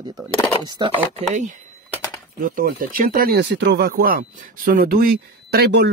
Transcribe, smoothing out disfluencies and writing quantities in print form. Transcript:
Di togliere questa, ok, l'ho tolta. Centralina si trova qua, sono due, tre.